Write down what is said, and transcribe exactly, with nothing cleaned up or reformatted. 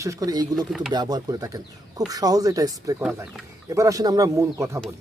বিশেষ করে এইগুলো কিন্তু ব্যবহার করে থাকেন। খুব সহজে এটা স্প্রে করা যায়। এবার আসেন আমরা মূল কথা বলি।